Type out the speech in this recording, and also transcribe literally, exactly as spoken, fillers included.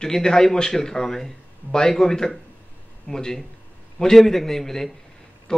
जो कि इंतहाई मुश्किल काम है। भाई को अभी तक मुझे मुझे अभी तक नहीं मिले। तो।